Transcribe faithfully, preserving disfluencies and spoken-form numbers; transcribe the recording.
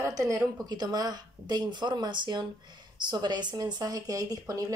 Para tener un poquito más de información sobre ese mensaje que hay disponible.